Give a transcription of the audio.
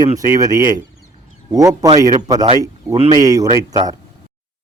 செய்வதையே உவப்பாயிருப்பதாய் உண்மையை உரைத்தார்.